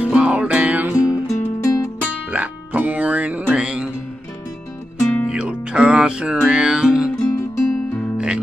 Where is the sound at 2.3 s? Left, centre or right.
Right.